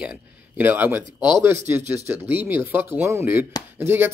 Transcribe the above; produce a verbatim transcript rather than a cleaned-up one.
You know, I went through all this just, just to leave me the fuck alone, dude. Until you got